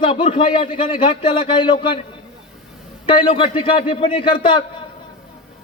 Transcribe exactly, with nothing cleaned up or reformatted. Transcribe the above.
बुरखा या ठिकाणी घातलेला काही लोकांनी. काही लोक टीका टिप्पणी करतात.